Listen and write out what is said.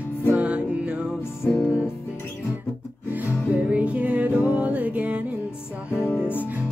Find no sympathy. Bury it all again inside this.